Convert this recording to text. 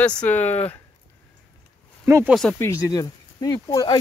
Nu poți să piși din el. Nu ai.